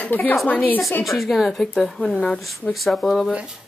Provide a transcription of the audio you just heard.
Well, here's my niece, and she's going to pick the winner now. Just mix it up a little bit.